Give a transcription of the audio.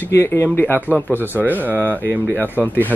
কি AMD Athlon প্রসেসরের, AMD Athlon.